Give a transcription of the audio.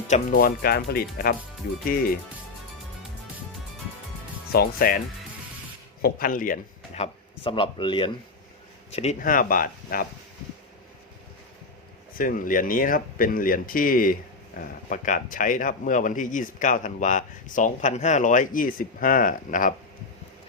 จำนวนการผลิตนะครับอยู่ที่ 26,000 เหรียญนะครับสำหรับเหรียญ ชนิด 5 บาทนะครับ ซึ่งเหรียญนี้นะครับเป็นเหรียญที่ ประกาศใช้นะครับเมื่อวันที่ 29 ธันวา 2525 นะครับ